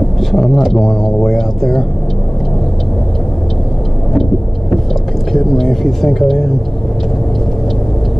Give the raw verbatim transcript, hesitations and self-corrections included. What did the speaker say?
So I'm not going all the way out there. Fucking kidding me if you think I am.